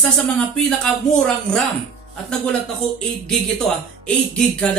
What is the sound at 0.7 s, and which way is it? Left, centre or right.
Speech, centre.